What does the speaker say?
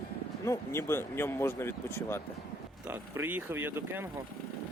Ну, ніби в ньому можна відпочивати. Так, приїхав я до Кенго.